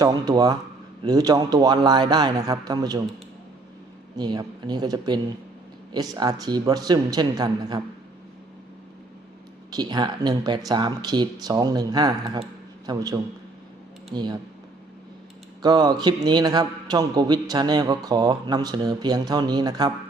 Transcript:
จองตั๋วหรือจองตั๋วออนไลน์ได้นะครับท่านผู้ชม นี่ครับ อันนี้ก็จะเป็น SRT Blossom เช่นกันนะครับ คิหะ183-215 นะครับท่านผู้ชม นี่ครับ ก็คลิปนี้นะครับ ช่องโกวิท Channel ก็ขอนำเสนอเพียงเท่านี้นะครับ